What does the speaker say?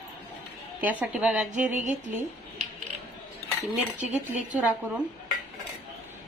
त्यासाठी बघा, जिरी घेतली, ही मिरची घेतली चुरा करून.